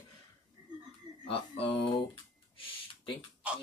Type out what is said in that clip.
Uh-oh. Stinky.